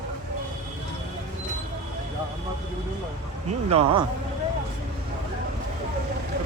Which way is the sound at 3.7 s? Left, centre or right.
Centre.